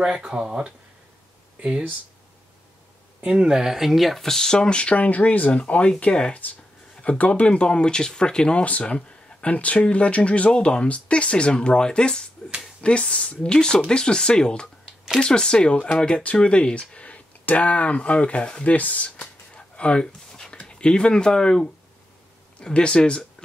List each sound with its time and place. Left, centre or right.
0.0 s speech: centre
3.3 s speech: centre; by 4.9 s left
4.9 s speech: left
5.5 s speech: left
7.0 s speech: left
8.6 s speech: left
18.7 s a sound: left; by 20.5 s centre
20.5 s speech: left
22.6 s speech: left